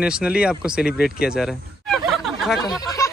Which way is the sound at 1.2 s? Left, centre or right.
Centre.